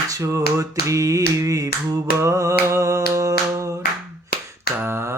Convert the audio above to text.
ত্রিভুবন।